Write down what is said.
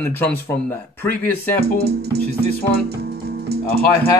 The drums from that previous sample, which is this one, a hi-hat.